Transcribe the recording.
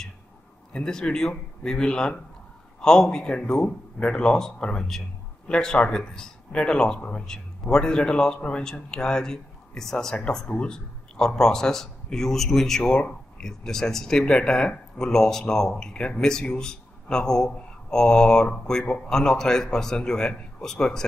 In this video, we will learn how we can do data loss prevention. Let's start with this. Data loss prevention. What is data loss prevention? क्या है जी? It's a set of tools or process used to ensure जो sensitive data है वो loss ना हो, ठीक है, misuse ना हो और कोई अनऑथराइज्ड पर्सन जो है उसको एक्सेस।